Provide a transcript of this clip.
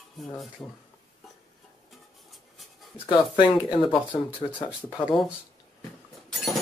It's got a thing in the bottom to attach the paddles.